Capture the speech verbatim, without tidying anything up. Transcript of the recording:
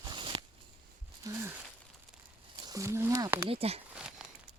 อ่า เบิ่งยาวๆไปเลยจ้ะ